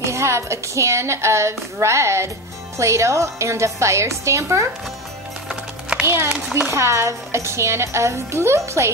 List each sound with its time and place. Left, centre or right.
0.1 s a woman's voice: right
5.5 s music: centre
6.0 s a woman's voice: right